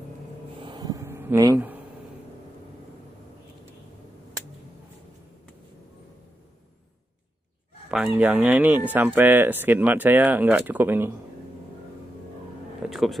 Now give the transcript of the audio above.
Ini panjangnya ini sampai skid mark saya nggak cukup ini. Nggak cukup.